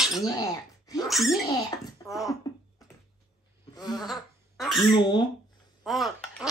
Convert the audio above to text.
Нет, нет. Ну?